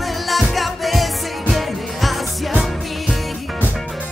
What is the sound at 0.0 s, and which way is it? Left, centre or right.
Music, centre.